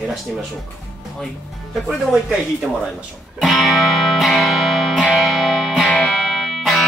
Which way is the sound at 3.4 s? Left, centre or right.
Centre.